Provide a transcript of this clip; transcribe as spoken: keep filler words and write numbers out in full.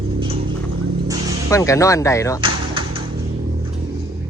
มันก็นอนได้เนาะ